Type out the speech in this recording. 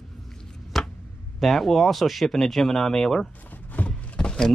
That will also ship in a Gemini mailer. And